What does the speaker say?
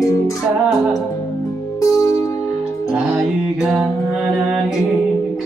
た。愛が何。